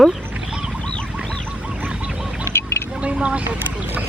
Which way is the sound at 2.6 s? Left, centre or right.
Left.